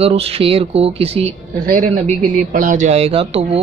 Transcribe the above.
अगर उस शेर को किसी गैर नबी के लिए पढ़ा जाएगा तो वो।